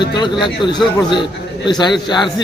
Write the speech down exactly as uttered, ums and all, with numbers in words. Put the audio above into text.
ત્રણ કલાક તો રિસર્ચ પડશે, પછી સાંજે ચારથી.